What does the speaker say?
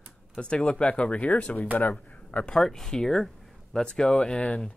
Let's take a look back over here. So we've got our part here. Let's go and